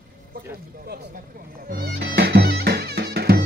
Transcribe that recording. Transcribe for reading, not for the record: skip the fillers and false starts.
Gel.